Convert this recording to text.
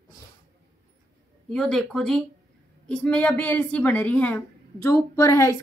यो देखो जी, इसमें या बेल सी बन रही है जो ऊपर है।